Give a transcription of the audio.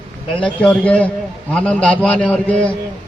ಬೆಳ್ಳಕ್ಕಿ ಅವರಿಗೆ, ಆನಂದ್ ಆದ್ವಾನಿ ಅವರಿಗೆ.